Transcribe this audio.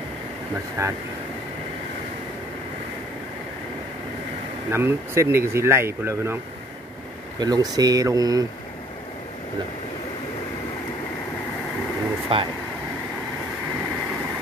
ธรรมชาติ น้ำเส้นนี่ก็สิไหลพุ้นแหล้วพี่น้อง ไปลงเซลงพุ้นแหละ ลงฝาย